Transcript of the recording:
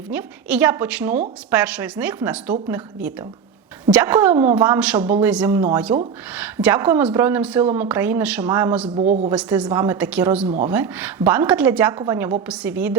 І я почну з першої з них в наступних відео. Дякуємо вам, що були зі мною. Дякуємо Збройним силам України, що маємо змогу вести з вами такі розмови. Банка для дякування в описі відео.